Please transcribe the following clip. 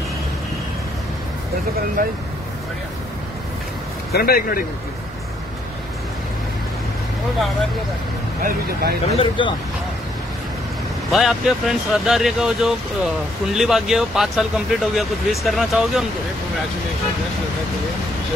कैसे करण भाई? करण भाई, एक मिनट, एक मिनट। भाई, रुक जाओ, भाई। करण भाई, रुक जाओ ना। भाई, आपके फ्रेंड श्रद्धा आर्य का वो जो कुंडली भाग्य है, वो 5 साल कंप्लीट हो गया, कुछ विश करना चाहोगे उनको? कंग्रेचुलेशन है श्रद्धा के लिए।